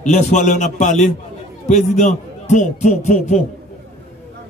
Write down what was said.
Lèswa lè n ap pale, prezidan, pon, pon, pon, pon.